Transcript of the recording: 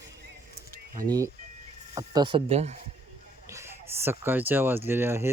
आणि आत्ता सध्या सकाळच्या वाजलेल्या आहेत.